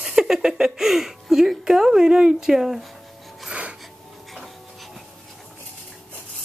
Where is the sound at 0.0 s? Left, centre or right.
Centre.